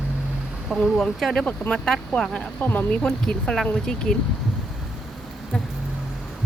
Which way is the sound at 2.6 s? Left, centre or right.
Left.